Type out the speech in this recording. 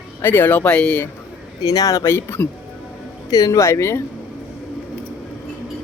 เอ้ยเดี๋ยวเราไป ปีหน้าเราไปญี่ปุ่น จะเดินไหวไหมเนี่ย?